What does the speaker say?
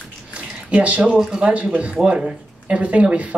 Yeah, sure, we'll provide you with water. Everything will be fine.